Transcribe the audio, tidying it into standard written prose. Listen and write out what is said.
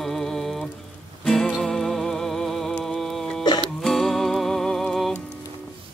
Oh.